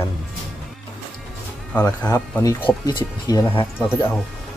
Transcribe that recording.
เอาละครับ ตอนนี้ครบ 20 นาทีแล้วนะฮะ เราก็จะเอา